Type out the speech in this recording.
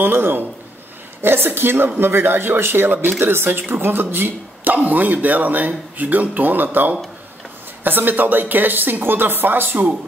Não. Essa aqui, na verdade, eu achei ela bem interessante por conta de tamanho dela, né? Gigantona e tal. Essa Metal Diecast se encontra fácil.